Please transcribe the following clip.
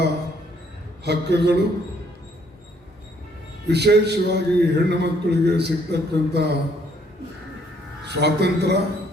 ಹಕ್ಕುಗಳು, ವಿಶೇಷವಾಗಿ ಹೆಣ್ಣು ಮಕ್ಕಳಿಗೆ ಸಿಗ್ತಕ್ಕಂಥ ಸ್ವಾತಂತ್ರ್ಯ.